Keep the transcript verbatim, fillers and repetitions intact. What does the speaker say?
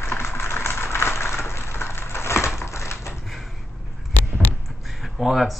Well, that's.